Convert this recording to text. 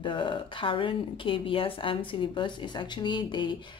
The current KBSM syllabus is actually they